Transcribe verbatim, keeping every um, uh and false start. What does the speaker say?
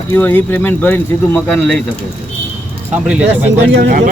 બાકી હોય એ પેમેન્ટ ભરીને સીધું મકાન લઈ શકે છે. સાંભળી લેજો ભાઈ.